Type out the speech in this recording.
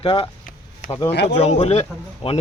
এটা সাধারণত জঙ্গলে অনেক।